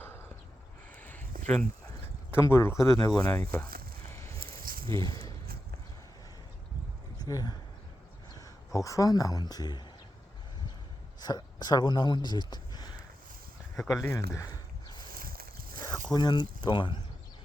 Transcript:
이런 덤불을 걷어내고 나니까 이게 복숭아 나온지 살구 나온지 헷갈리는데 9년 동안.